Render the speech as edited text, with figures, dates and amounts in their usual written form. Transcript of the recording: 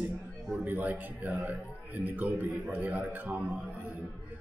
What would it be like in the Gobi or the Atacama and